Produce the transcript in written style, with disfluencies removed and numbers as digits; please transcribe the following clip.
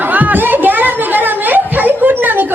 তে গ্রামে গ্রামে খালি কুটনামি।